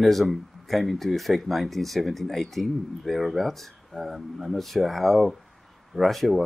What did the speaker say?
Came into effect 1917-18, thereabouts. I'm not sure how Russia was.